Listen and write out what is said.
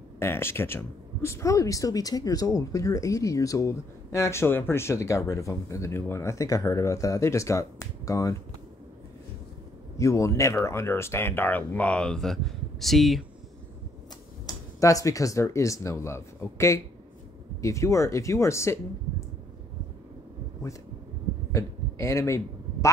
Ash Ketchum. Who's probably still be 10 years old when you're 80 years old. Actually, I'm pretty sure they got rid of him in the new one. I think I heard about that. They just got gone. You will never understand our love. See? That's because there is no love, okay? If you are sitting with an anime